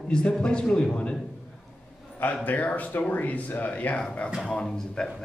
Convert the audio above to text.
Is that place really haunted? There are stories, yeah, about the hauntings at that.